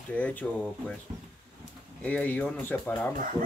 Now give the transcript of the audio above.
Este hecho, pues, ella y yo nos separamos por